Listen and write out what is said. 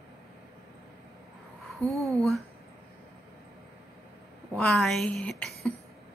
Who? Why?